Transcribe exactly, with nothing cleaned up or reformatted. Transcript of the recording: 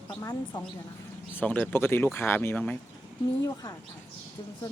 ประมาณสองเดือนแล้วค่ะ สองเดือนปกติลูกค้ามีบ้างไหม มีอยู่ค่ะค่ะจนส่วน